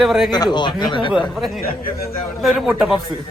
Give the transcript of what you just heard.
ഒരു മുട്ട പപ്സ്.